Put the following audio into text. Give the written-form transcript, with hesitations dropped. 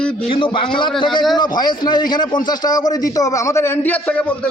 কিন্তু বাংলার থেকে কোনো ভয়েস নাই, এখানে 50 টাকা করে দিতে হবে। আমাদের এনডিআর থেকে বলতে।